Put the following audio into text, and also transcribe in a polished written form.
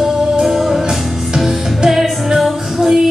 There's no clear.